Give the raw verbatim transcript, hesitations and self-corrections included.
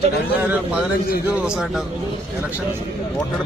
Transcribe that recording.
കഴിഞ്ഞ ഒരു പതിനഞ്ച് ഇരുപത് ദിവസമായിട്ട് ഇലക്ഷൻ വോട്ടെടുപ്പ്.